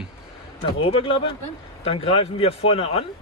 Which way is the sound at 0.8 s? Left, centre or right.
Centre.